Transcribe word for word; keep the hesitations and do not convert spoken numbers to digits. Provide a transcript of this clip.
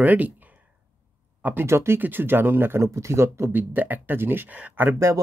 Ready? আপনি যতই কিছু জানুন না কেন, পুঁথিগত বিদ্যা একটা জিনিস, আর ব্যবহার।